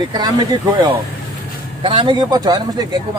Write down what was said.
Keramik iki go yo. Keramik iki pojokane mesti kayak.